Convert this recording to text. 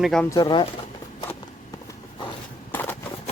பண்ணி காமிச்சிடுறேன்.